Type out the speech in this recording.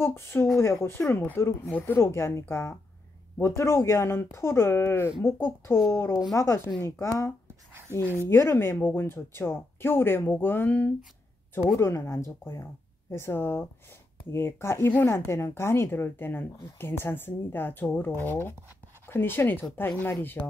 목극수하고 수를 못 들어오게 하니까, 못 들어오게 하는 토를 목극토로 막아주니까 이 여름에 목은 좋죠. 겨울에 목은 조후로는 안 좋고요. 그래서 이게 이분한테는 간이 들어올 때는 괜찮습니다. 조후로 컨디션이 좋다 이 말이죠.